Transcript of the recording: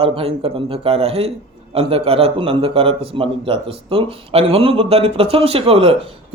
भयंकर अंधकार आहे. अंधकारातून अंधकारातच माणूस जात असतो. आणि म्हणून बुद्धांनी प्रथम शिकवलं.